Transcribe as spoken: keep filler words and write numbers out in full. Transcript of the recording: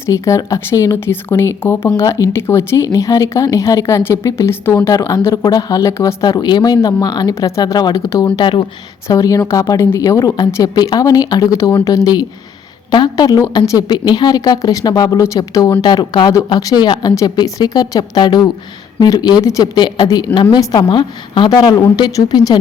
శ్రీకర్ అక్షయను తీసుకుని కోపంగా ఇంటికి వచ్చి నిహారిక నిహారిక అని చెప్పి పిలుస్తూ ఉంటారు. అందరూ కూడా హాల్లోకి వస్తారు. ఏమైందమ్మా అని ప్రసాదరావు అడుగుతూ ఉంటారు. శౌర్యను కాపాడింది ఎవరు అని చెప్పి అవని అడుగుతూ ఉంటుంది. డాక్టర్లు అని చెప్పి నిహారిక కృష్ణబాబులు చెప్తూ ఉంటారు. కాదు, అక్షయ అని చెప్పి శ్రీకర్ చెప్తాడు. మీరు ఏది చెప్తే అది నమ్మేస్తామా? ఆధారాలు ఉంటే చూపించండి.